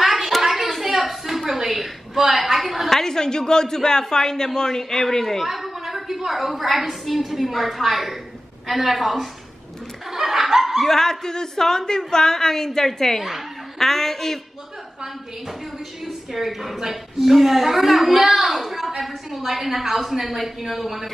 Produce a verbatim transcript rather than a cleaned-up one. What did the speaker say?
Actually, I can stay up super late, but I can live. Alison, you go to bed at five in the morning every day. Why? But whenever people are over, I just seem to be more tired, and then I fall asleep. You have to do something fun and entertaining. And if look up fun games to do, we should do scary games. Like, yes. Remember that one No. you turn off every single light in the house, and then like you know the one that.